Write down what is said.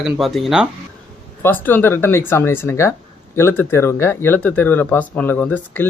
பார்த்தீங்கன்னா ஃபஸ்ட்டு வந்து ரிட்டன் எக்ஸாமினேஷனுங்க, எழுத்து தேர்வுங்க. எழுத்து தேர்வில் பாஸ் பண்ணதுக்கு வந்து ஸ்கில்.